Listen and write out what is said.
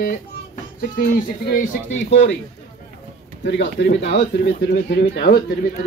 60, 60, 60, 40. 30 got 30 bit now, 30 bit, 30 bit, 30 bit now, 30 bit, 30.